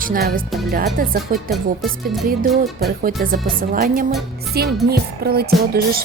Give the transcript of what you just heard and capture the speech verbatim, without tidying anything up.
Починаю виставляти. Заходьте в опис під відео, переходьте за посиланнями. Сім днів пролетіло дуже швидко.